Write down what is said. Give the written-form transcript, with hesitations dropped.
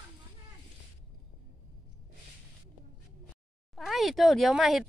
ไปโตเดียวมาเฮ็ด